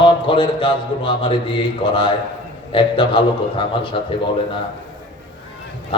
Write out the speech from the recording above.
ঘরের কাজগুলো আমারে দিয়েই করায়, একটা ভালো কথা আমার সাথে বলে না।